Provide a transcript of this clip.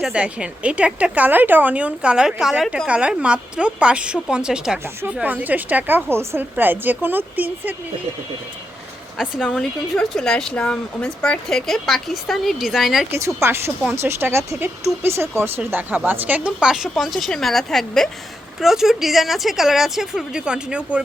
এটা দেখেন, এটা একটা কালার, এটা অনিয়ন কালার, কালারটা কালার, মাত্র 550 টাকা, 550 টাকা হোলসেল প্রাইস, যে কোনো তিন সেট নিলে। আসসালামু আলাইকুম স্যার, চলে আসলাম ওমেন্স পার্ক থেকে। পাকিস্তানি ডিজাইনার কিছু 550 টাকা থেকে টু পিসের কোর্সের দেখাবো আজকে। একদম 550-এর মেলা থাকবে, প্রচুর ডিজাইন আছে, কালার আছে, full video continue করবে।